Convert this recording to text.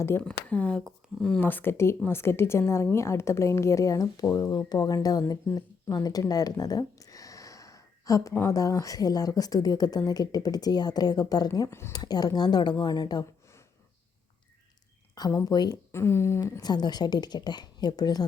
ആദ്യം മസ്കറ്റിൽ ചെന്നിറങ്ങി അടുത്ത പ്ലെയിൻ കയറിയാണ് പോകേണ്ട വന്നിട്ടുണ്ടായിരുന്നത്. അപ്പോൾ അതാ എല്ലാവർക്കും സ്തുതിയൊക്കെ തന്ന് കെട്ടിപ്പിടിച്ച് യാത്രയൊക്കെ പറഞ്ഞ് ഇറങ്ങാൻ തുടങ്ങുവാണ് കേട്ടോ. അവൻ പോയി സന്തോഷമായിട്ടിരിക്കട്ടെ, എപ്പോഴും.